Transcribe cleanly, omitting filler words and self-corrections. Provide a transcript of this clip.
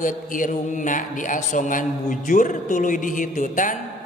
Irungna diasongan bujur tuluy dihitutan.